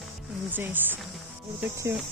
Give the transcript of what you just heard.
İnce işli. Buradaki